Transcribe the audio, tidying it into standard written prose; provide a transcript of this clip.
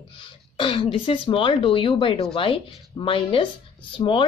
This is small dou u by dou y minus small